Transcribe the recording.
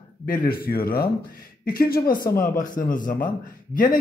belirtiyorum. İkinci basamağa baktığınız zaman gene